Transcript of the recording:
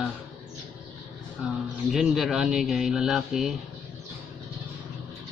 Gender ani kay lalaki.